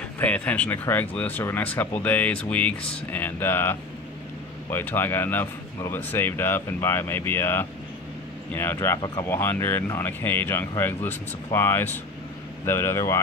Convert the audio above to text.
Paying attention to Craigslist over the next couple days, weeks, and wait till I got enough, a little bit saved up, and buy maybe, you know, drop a couple hundred on a cage on Craigslist and supplies that would otherwise.